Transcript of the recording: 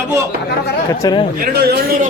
ಕಚ್ಚರ. 2700.